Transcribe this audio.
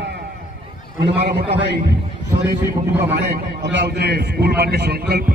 અને મારા મોટા ભાઈ સ્વદેશી પપ્પુભા માણેક અગાઉ જે સ્કૂલ માટે સંકલ્પ.